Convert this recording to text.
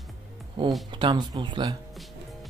Xo'p, kutamiz, do'stlar.